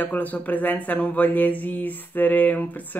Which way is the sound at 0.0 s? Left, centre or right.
Left.